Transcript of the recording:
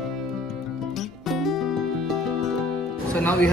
So now we